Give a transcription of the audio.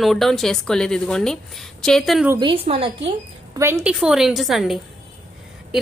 Note down చేసుకోలేదు. ఇదిగోండి Chetan rubies మనకి 24 ఇంచెస్ అండి.